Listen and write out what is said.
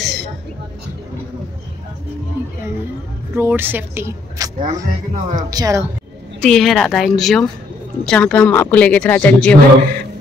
Road safety. चलो, तो ये है राधा एनजीओ, जहाँ पे हम आपको ले गए थे राधा एनजीओ में।